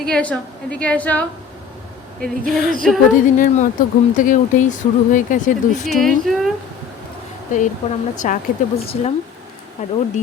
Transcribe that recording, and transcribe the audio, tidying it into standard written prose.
এদিকে এসো, এদিকে এসো, এদিকে এসো। প্রতিদিনের মতো ঘুম থেকে উঠেই শুরু হয়ে গেছে দুষ্টুমি। তো এরপর আমরা চা খেতে বসেছিলাম, আর ও।